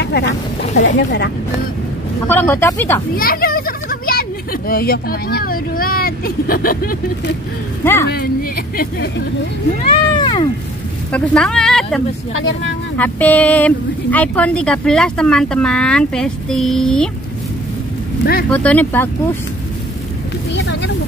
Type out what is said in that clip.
Vera, balaknya Vera. Aku ora nggo topi toh? Iya, aduh, suka pian. Oh iya, kemana? 1, 2, 3. Nah. Nah. Bagus banget. Kalian mangan. HP iPhone 13 teman-teman, Besti. Fotonya bagus. Piye to?